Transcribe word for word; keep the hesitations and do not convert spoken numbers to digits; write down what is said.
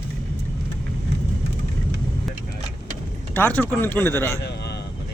Torch ಹುಡ್ಕೊಂಡು ನಿಂತ್ಕೊಂಡಿದ್ದಾರಾ?